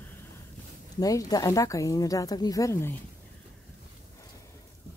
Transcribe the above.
Nee, en daar kan je inderdaad ook niet verder, nee.